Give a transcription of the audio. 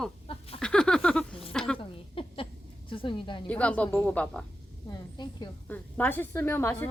한 송이. 두 송이도 아니고. 이거 한번 먹어봐봐. 응, thank you. 응. 맛있으면 맛있.